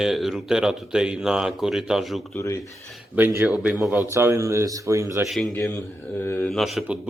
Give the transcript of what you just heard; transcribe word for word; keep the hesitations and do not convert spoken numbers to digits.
Routera tutaj na korytarzu, który będzie obejmował całym swoim zasięgiem nasze podbudowy.